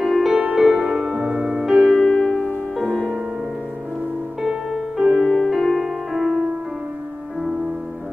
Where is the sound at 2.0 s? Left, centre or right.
Centre.